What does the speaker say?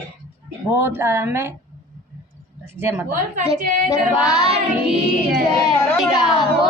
बहुत आराम है। जय माता। बोल सच्चे दरबार की जय।